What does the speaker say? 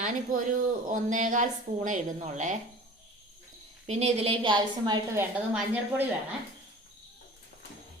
ഞാനിപ്പോൾ ഒരു 1.25 സ്പൂണേ ഇടുന്നുള്ളേ. പിന്നെ ഇതിലേക്ക് ആവശ്യമായിട്ട് വേണ്ടത് മഞ്ഞൾപ്പൊടി വേണേ.